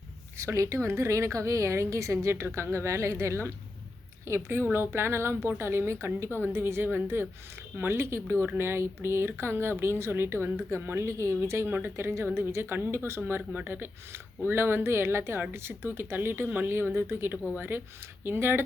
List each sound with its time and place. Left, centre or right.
0.4 s a woman's voice: right